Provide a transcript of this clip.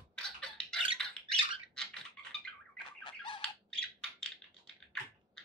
(no speech)